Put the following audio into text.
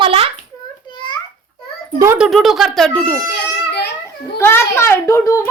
मला डुडू डुडू करतोय, डुडू कळत नाही डुडू.